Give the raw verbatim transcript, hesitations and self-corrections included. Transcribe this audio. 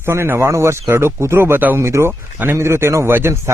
એકસો ને નવ્વાણું વર્ષ ઘરડો કૂતરો બતાવું મિત્રો. અને મિત્રો, તેનો વજન.